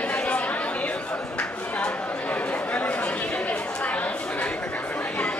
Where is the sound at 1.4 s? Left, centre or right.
Centre.